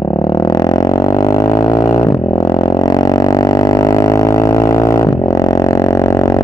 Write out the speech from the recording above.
(no speech)